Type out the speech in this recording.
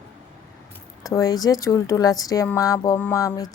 তো এই যে চুল টুল আছড়িয়ে মা বম্মা আমি।